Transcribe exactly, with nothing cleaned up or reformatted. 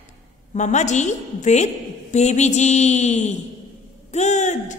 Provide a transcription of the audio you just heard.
Mama ji with baby ji. Good.